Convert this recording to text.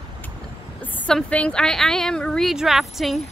Some things, I am redrafting.